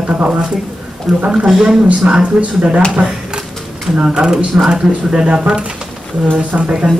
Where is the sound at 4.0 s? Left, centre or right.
Right.